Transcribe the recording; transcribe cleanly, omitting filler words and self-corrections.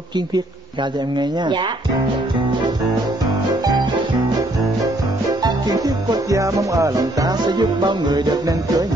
Kiến thiết ca cho em nghe nha. Dạ. Kiến thiết quốc gia mong ở lòng ta sẽ giúp bao người được nên cưới.